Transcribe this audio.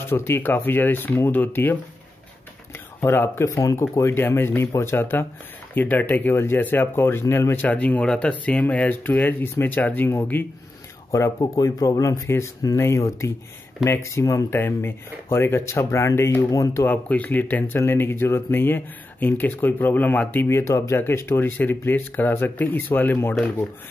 होती है, काफ़ी ज़्यादा स्मूथ होती है और आपके फ़ोन को कोई डैमेज नहीं पहुंचाता। ये डाटा केबल जैसे आपका ओरिजिनल में चार्जिंग हो रहा था, same as to as इसमें चार्जिंग होगी और आपको कोई प्रॉब्लम फेस नहीं होती मैक्सिमम टाइम में। और एक अच्छा ब्रांड है यूबोन, तो आपको इसलिए टेंशन लेने की ज़रूरत नहीं है। इनकेस कोई प्रॉब्लम आती भी है तो आप जाके स्टोर से रिप्लेस करा सकते हैं इस वाले मॉडल को।